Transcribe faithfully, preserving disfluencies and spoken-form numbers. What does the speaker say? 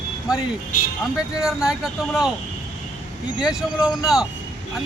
మరి అంబేద్కర్ గారి నాయకత్వంలో ఈ దేశంలో ఉన్న.